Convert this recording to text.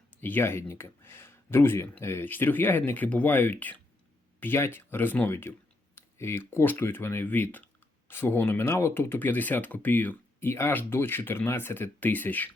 Ягідники. Друзі, чотирьохягідники бувають 5 різновидів. І коштують вони від свого номіналу, тобто 50 копійок, і аж до 14 тисяч.